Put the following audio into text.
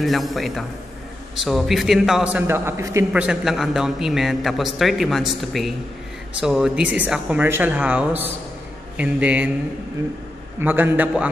Lang po ito. So, 15,000, 15% lang ang down payment, tapos 30 months to pay. So, this is a commercial house, and then maganda po ang